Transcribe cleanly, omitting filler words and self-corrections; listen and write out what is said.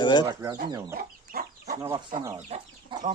Evet. Olarak verdin ya onu. Şuna baksana abi. Tam.